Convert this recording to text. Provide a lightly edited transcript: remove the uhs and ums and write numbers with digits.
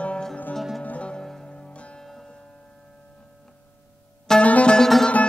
(no speech)